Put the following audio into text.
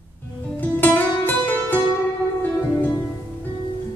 (no speech)